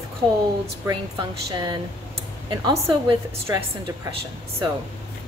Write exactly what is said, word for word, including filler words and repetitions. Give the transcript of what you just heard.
Colds, brain function, and also with stress and depression. So.